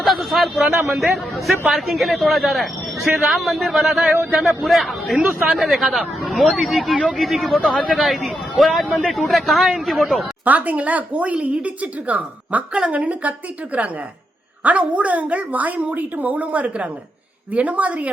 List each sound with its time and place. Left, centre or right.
0.0 s a sound: centre
0.9 s speech: centre
10.4 s a woman's voice: right